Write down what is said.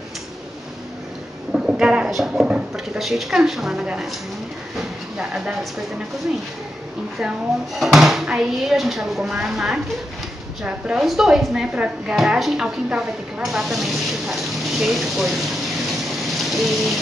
Garagem, porque tá cheio de caixa lá na garagem, né? Das coisas da minha cozinha. Então, aí a gente alugou uma máquina já pra os dois, né? Pra garagem, ao quintal vai ter que lavar também, porque tá cheio de coisa. E